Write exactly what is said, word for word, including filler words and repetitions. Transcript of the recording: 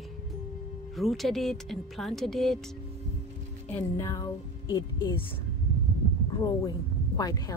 Rooted it and planted it, and now it is growing quite healthy.